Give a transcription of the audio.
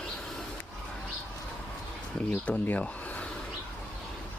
มีอยู่ต้นเดียว